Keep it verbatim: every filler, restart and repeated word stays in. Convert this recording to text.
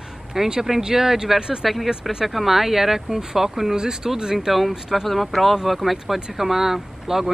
A gente aprendia diversas técnicas para se acalmar e era com foco nos estudos, então se tu vai fazer uma prova, como é que tu pode se acalmar logo.